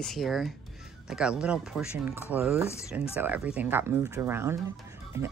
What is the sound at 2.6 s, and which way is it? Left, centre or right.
Speech, centre.